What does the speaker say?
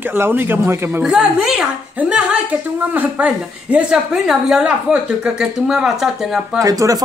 La única mujer que me gusta. Mira, es mejor que tú no me pelas. Y esa pena vio la foto que tú me basaste en la pared. Que tú eres.